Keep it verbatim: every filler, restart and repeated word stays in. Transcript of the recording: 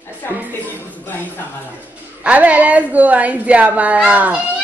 I say I wan take you to go and eat amala. Abeg, let's go and eat the amala.